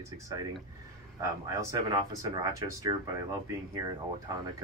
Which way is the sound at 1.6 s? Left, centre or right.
Centre.